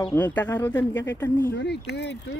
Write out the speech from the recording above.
Takaro dan, diyan kita ni.